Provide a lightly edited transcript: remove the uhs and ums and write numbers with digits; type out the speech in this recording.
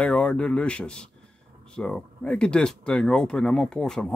They are delicious. So, let me get this thing open. I'm going to pour some